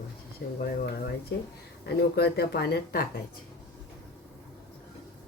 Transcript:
शेंगोळे वळवायचे आणि उकळत्या पाण्यात टाकायचे.